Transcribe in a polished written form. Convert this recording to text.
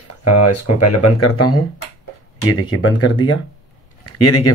इसको पहले बंद करता हूँ। ये देखिए बंद कर दिया। ये देखिए।